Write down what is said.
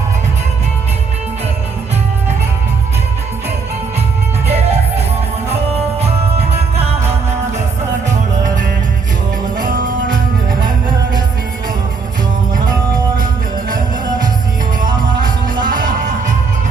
સોમલો કાવન રસ ઢોળ રે, સોમલો રંગ રંગ રસિયો, સોમલો રંગ રંગ રસિયો, આ મારા સોમલા.